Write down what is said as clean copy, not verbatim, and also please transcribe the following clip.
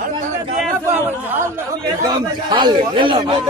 एकदम झाल।